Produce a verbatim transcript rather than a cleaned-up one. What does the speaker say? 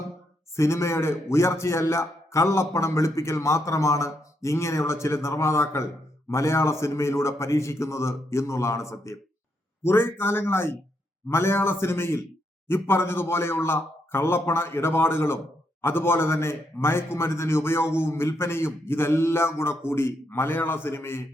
സിനിമയുടെ ഉയർച്ചയല്ല, കള്ളപ്പണം വെളുപ്പിക്കൽ മാത്രമാണ് ഇങ്ങനെയുള്ള ചില നിർമ്മാതാക്കൾ മലയാള സിനിമയിലൂടെ പരീക്ഷിക്കുന്നത് എന്നുള്ളതാണ് സത്യം. കുറെ കാലങ്ങളായി മലയാള സിനിമയിൽ ഇപ്പറഞ്ഞതുപോലെയുള്ള കള്ളപ്പണ ഇടപാടുകളും അതുപോലെ തന്നെ മയക്കുമരുന്നിന്റെ ഉപയോഗവും വിൽപ്പനയും ഇതെല്ലാം കൂടെ കൂടി മലയാള സിനിമയെ.